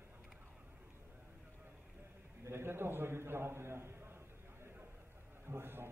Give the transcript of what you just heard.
Il a 14,41%